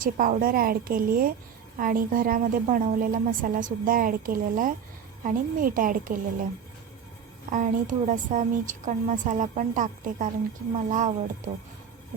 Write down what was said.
Powder add केली आहे आणि घरामध्ये बनवलेला मसालासुद्धा ॲड केलेला आहे आणि मीठ ॲड केलेलं आहे आणि थोडासा मी चिकन मसाला पण टाकते, कारण की मला आवडतो.